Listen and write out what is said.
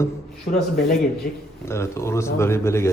Şurası bele gelecek. Evet, orası böyle böyle.